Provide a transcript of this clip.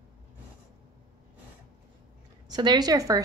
So there's your first